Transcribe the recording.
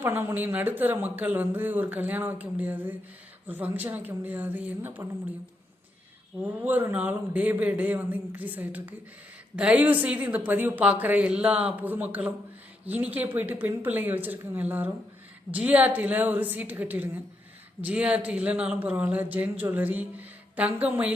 பண்ண முடியும்? நடுத்தர மக்கள் வந்து ஒரு கல்யாணம் வைக்க முடியாது, ஒரு ஃபங்க்ஷன் வைக்க முடியாது, என்ன பண்ண முடியும்? ஒவ்வொரு நாளும் day by day வந்து இன்க்ரீஸ் ஆகிட்டுருக்கு. தயவு செய்து இந்த பதிவு பார்க்குற எல்லா பொதுமக்களும் இன்றைக்கே போயிட்டு பெண் பிள்ளைங்க வச்சுருக்கவங்க எல்லாரும் ஜிஆர்டியில் ஒரு சீட்டு கட்டிடுங்க. ஜிஆர்டி இல்லைனாலும் பரவாயில்ல, ஜென் ஜுவல்லரி, தங்கமயில்.